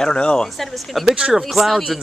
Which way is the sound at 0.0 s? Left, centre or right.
Centre.